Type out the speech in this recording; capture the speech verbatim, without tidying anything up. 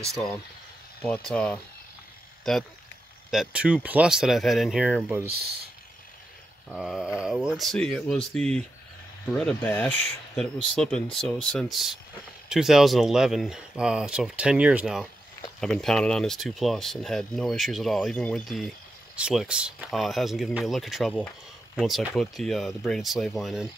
Installed. But uh, that that two plus that I've had in here was, uh, well, let's see, it was the Beretta Bash that it was slipping. So since two thousand eleven, uh, so ten years now, I've been pounding on this two plus and had no issues at all, even with the slicks. Uh, it hasn't given me a lick of trouble once I put the, uh, the braided slave line in.